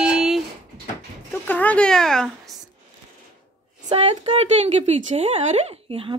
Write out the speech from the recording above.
तो कहाँ गया? शायद कर्टेन के पीछे है। अरे यहाँ।